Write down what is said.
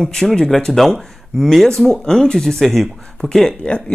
Contínuo de gratidão, mesmo antes de ser rico. Porque